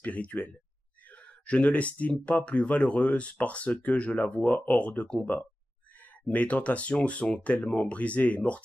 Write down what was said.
Spirituelle. Je ne l'estime pas plus valeureuse parce que je la vois hors de combat. Mes tentations sont tellement brisées et.